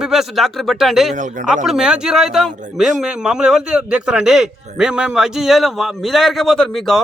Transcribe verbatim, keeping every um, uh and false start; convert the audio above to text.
MBBS doctor పెట్టండి, అప్పుడు మేము జీరో అవుతాం. మేము మేము- మమ్మల్ని ఎవరు దిక్కుతారండి? మేము మేము వైద్యం చేయలేం. వా- మీ దగ్గరికే పోతారు. మీ గవర్నమెంట్.